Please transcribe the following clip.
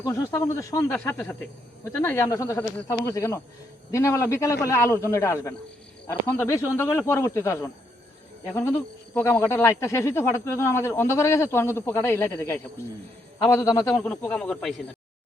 কোন স্থাপন করতে সন্ধ্যার সাথে সাথে, বুঝছেন না, এই যে আমরা সন্ধ্যার সাথে সাথে স্থাপন করছি কেন, দিনের বেলা বিকালে করলে আলোর জন্য এটা আসবে না, আর সন্ধ্যা বেশি অন্ধকার হলে পরবর্তীতে আসবে না। এখন কিন্তু পোকামাকড়টা লাইটটা শেষ হইতে হঠাৎ করে যখন আমাদের অন্ধকার হয়ে গেছে, তখন কিন্তু পোকাটা এই লাইটের দিকে এসে পড়ছে। আপাতত আমরা তেমন কোনো পোকামাকড় পাইছি না।